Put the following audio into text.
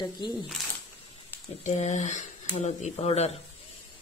এটা কি? এটা ହଳଦୀ ପାଉଡର।